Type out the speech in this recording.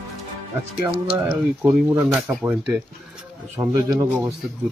আজকে আমরা ওই কড়ইমুড়া নাকা পয়েন্টে সন্দেহজনক অবস্থায়।